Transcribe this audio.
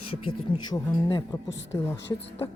Щоб я тут нічого не пропустила. Що це таке?